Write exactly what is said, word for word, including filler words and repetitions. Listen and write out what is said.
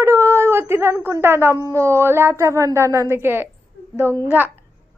ఒత్తిడి అనుకుంటాను. అమ్మో ల్యాప్టాప్ అంటాను, అందుకే దొంగ.